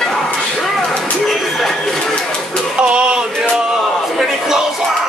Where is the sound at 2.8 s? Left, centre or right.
Right.